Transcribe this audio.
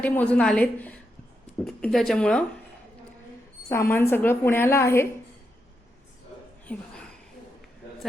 मोजून आलेत, त्याच्यामुळं सामान सगळं पुण्याला आहे. हे बघा.